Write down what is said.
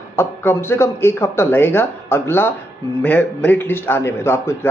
अब कम से कम एक हफ्ता लगेगा अगला मेरिट लिस्ट आने में, तो आपको इंतजार।